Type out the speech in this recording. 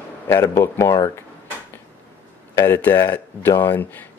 Add a bookmark, edit that, done.